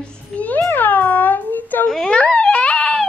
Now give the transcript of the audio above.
Yeah, he's so cute.